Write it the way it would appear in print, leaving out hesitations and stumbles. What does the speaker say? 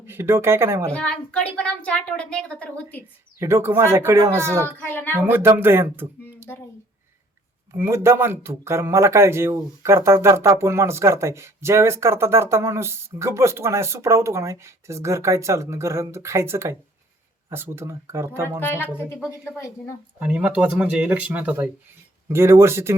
हे डोकं आहे का नाही मला? त्याच्यामुळे कढी पण आमच्या आठवड्यात एकदा तर होतीच. हे डोकं माझ्या कडी सारखं पण, आणायचं. मी खायला नाही आवडत. मुद्दाम दही आणतो. धरा ही. मुद्दाम आणतो, कारण मला काळजी आहे, करता धरता आपण माणूस करताय. ज्यावेळेस करता धरता माणूस गप बसतो का नाही, सुपडा होतो का नाही, त्याचं घर काय चालत नाही, घर खायचं काय असं होतं ना. करता माणूस घरात काय लागतं महत्वाचं आहे. ते बघितलं पाहिजे ना. आणि महत्वाचं म्हणजे लक्ष्मी ताई गेल्या वर्षी तिने.